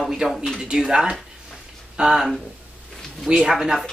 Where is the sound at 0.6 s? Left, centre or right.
Centre.